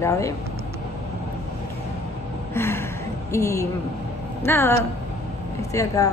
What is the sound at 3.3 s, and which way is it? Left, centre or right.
A woman's voice, centre.